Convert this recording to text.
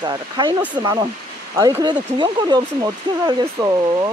자, 카이노스 10,000원. 아니, 그래도 구경거리 없으면 어떻게 살겠어.